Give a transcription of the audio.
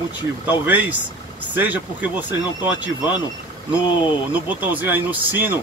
Motivo. Talvez seja porque vocês não estão ativando no botãozinho aí, no sino.